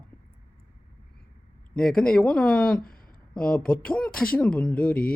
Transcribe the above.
네, 근데 요거는 보통 타시는 분들이